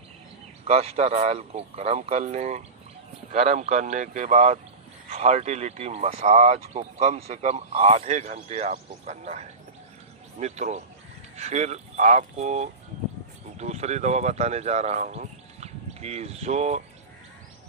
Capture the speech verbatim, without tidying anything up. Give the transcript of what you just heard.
Caster oil को गर्म कर लें। गर्म करने के बाद फर्टिलिटी मसाज को कम से कम आधे घंटे आपको करना है। मित्रों, फिर आपको दूसरी दवा बताने जा रहा हूँ कि जो।